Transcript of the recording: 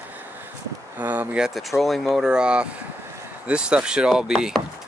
We got the trolling motor off. This stuff should all be